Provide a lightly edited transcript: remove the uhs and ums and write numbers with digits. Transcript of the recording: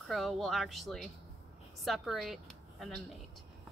Crow will actually separate and then mate.